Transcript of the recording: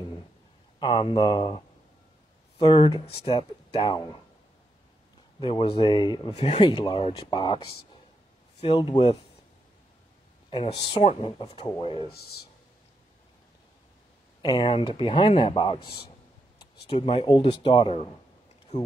On the third step down, there was a very large box filled with an assortment of toys. And behind that box stood my oldest daughter, who